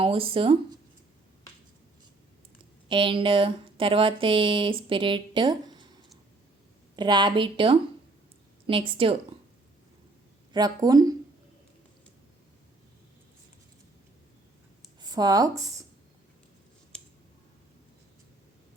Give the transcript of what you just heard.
Mouse and తర్వాత spirit, rabbit, next raccoon, fox.